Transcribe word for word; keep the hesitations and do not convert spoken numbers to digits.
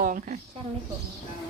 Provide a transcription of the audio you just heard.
องค่ะ ช่างไม่ผม.